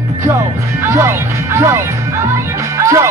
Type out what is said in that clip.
Go, go, go, go.